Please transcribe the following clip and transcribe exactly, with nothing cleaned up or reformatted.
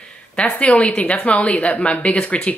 That's the only thing. That's my only, that my biggest critique.